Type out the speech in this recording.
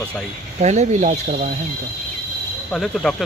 आई। पहले भी इलाज करवाए हैं इनका? पहले तो डॉक्टर।